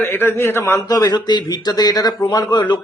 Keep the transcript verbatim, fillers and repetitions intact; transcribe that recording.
এটা জিনিস এটা মানতে হবে সত্যি, এই ভিড়টা থেকে এটা একটা প্রমাণ করে লোক।